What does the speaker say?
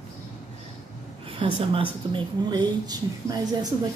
Faço a massa também com leite, mas essa daqui.